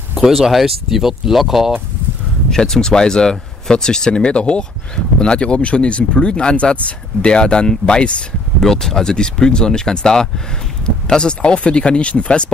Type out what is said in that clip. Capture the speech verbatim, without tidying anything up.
Größer heißt, die wird locker schätzungsweise vierzig Zentimeter hoch und hat hier oben schon diesen Blütenansatz, der dann weiß wird. Also die Blüten sind noch nicht ganz da. Das ist auch für die Kaninchen fressbar.